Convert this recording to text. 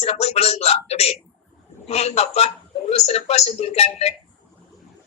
போய் விழுகுங்களா எப்படி? அப்பா எவ்வளவு சிறப்பா செஞ்சிருக்காங்களே.